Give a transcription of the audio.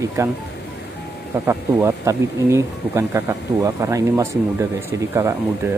Ikan kakak tua, tapi ini bukan kakak tua karena ini masih muda guys. Jadi kakak muda.